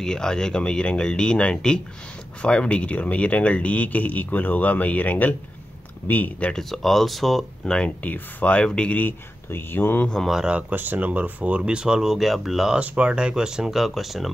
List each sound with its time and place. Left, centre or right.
0.0 s speech: centre; by 6.3 s left
6.5 s speech: centre
7.6 s speech: centre
8.0 s speech: left
8.5 s speech: centre
9.5 s speech: left
10.7 s speech: right; by 12.7 s centre
12.7 s speech: right; by 14.3 s centre